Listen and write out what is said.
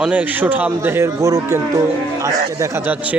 অনেক সুঠাম দেহের গরু কিন্তু আজকে দেখা যাচ্ছে।